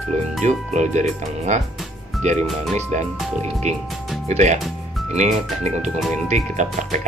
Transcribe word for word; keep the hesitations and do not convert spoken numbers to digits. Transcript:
Telunjuk, lalu jari tengah, jari manis, dan kelingking. Gitu ya. Ini teknik untuk ngomongin, nanti kita praktekkan.